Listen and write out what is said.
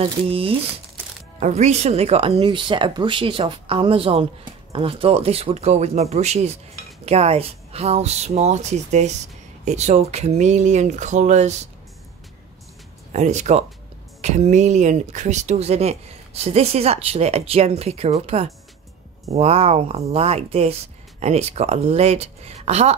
Of these. I recently got a new set of brushes off Amazon and I thought this would go with my brushes. Guys, how smart is this? It's all chameleon colours and it's got chameleon crystals in it. So this is actually a gem picker-upper. Wow, I like this. And it's got a lid.